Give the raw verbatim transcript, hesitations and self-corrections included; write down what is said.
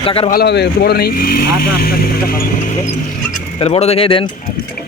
কাকার ভালো হবে, একটু বড় নেই? তাহলে বড় দেখাই দেন।